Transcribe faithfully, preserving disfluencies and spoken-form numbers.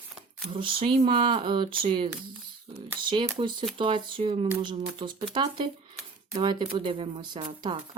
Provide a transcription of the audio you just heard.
Грошима, е, чи з ще якоюсь ситуацією, ми можемо то спитати. Давайте подивимося. Так.